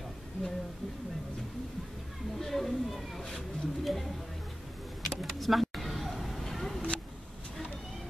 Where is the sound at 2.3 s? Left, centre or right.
Centre.